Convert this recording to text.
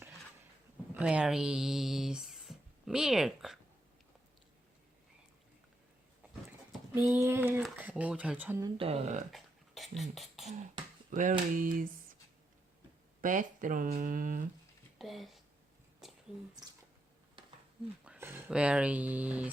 Where is milk? Milk. 오, 잘 찾는데. Where is bathroom? Bathroom. Where is